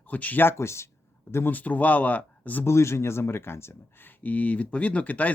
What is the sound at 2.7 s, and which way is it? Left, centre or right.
Speech, left.